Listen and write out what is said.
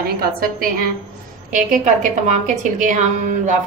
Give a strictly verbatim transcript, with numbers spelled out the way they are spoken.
कर सकते हैं। एक एक करके तमाम के छिलके हम रफ।